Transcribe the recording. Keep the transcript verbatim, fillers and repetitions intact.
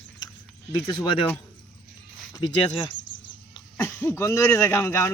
বিচে সুবা দেও, বিচে আছে, গন্ধ বেরিয়েছে গাম গাম।